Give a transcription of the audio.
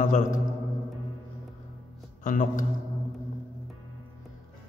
مناظرة النقطة.